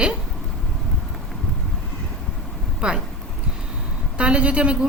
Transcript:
পাই। তাহলে যদি আমি গুণ